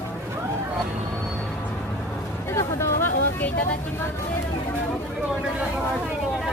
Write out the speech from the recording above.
どうぞ歩道はお受けいただきます。